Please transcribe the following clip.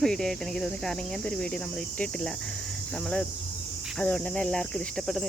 Video ആയിട്ട് എനിക്ക് തോന്നി. കാരണം ഇങ്ങനത്തെ ഒരു വീഡിയോ നമ്മൾ ഇട്ടിട്ടില്ല. അതുകൊണ്ട് തന്നെ എല്ലാവർക്കും ഇത് ഇഷ്ടപ്പെടുന്നു.